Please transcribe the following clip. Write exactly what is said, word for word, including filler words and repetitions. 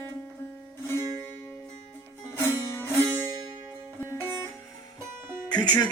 Küçük.